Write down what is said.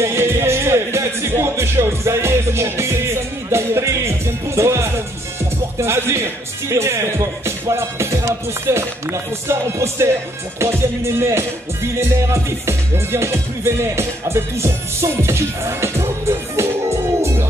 5 секунд еще у тебя есть. 4, 3, 2, 1. Меняем ход. Je suis pas là pour faire l'imposteur, ni la fausse star en poster. Pour troisième millénaire, on vit les nerfs à vif et on devient encore plus vénère, avec toujours du son, du kiff. Comme de fou.